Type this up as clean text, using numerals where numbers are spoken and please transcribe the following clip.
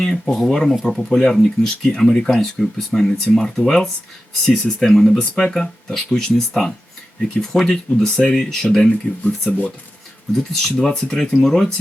Поговоримо про популярні книжки американської письменниці Марти Веллс «Всі системи небезпека» та «Штучний стан», які входять у серії «Щоденники вбивця бота». У 2023 році.